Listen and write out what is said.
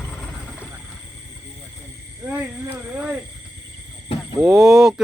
เฮ้ยเร็วเลย โอ้